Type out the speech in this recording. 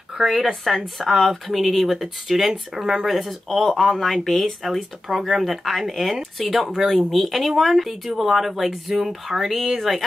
Create a sense of community with its students. Remember, this is all online based, at least the program that I'm in, so you don't really meet anyone. They do a lot of like Zoom parties. Like,